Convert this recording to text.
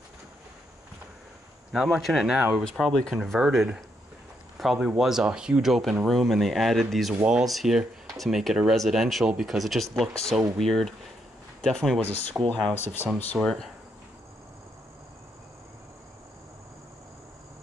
Not much in it now. It was probably converted. Probably was a huge open room, and they added these walls here to make it a residential because it just looks so weird. Definitely was a schoolhouse of some sort.